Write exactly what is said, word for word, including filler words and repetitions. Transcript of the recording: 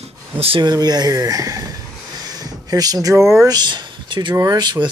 Let's see what we got here. Here's some drawers, two drawers with